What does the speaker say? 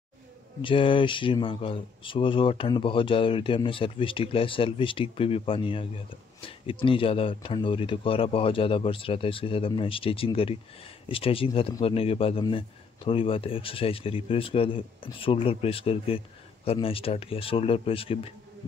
जय श्री महाकाल। सुबह सुबह ठंड बहुत ज़्यादा हो रही थी, हमने सेल्फी स्टिक लाई, सेल्फी स्टिक पे भी पानी आ गया था, इतनी ज़्यादा ठंड हो रही थी, कोहरा बहुत ज़्यादा बरस रहा था। इसके साथ हमने स्ट्रेचिंग करी, स्ट्रेचिंग ख़त्म करने के बाद हमने थोड़ी बहुत एक्सरसाइज करी, फिर उसके बाद शोल्डर प्रेस करके करना स्टार्ट किया। शोल्डर प्रेस के।